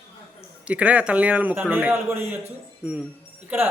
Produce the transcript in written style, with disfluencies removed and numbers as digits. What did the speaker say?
ఇక్కడ తలనీలాల మొక్కులు ఉన్నాయి. తలనీలాలు కూడా ఇవ్వచ్చు. ఇక్కడ.